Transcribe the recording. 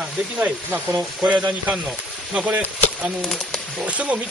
できない、この小屋谷観音、これ、どうしても見